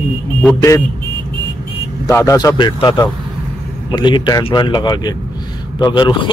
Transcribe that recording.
बुढ़े दादा सा बैठता था, मतलब कि टेंट वेंट लगा के। तो अगर।